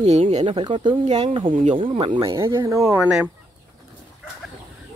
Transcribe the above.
Gì cũng vậy, nó phải có tướng dáng, nó hùng dũng, nó mạnh mẽ chứ, đúng không anh em?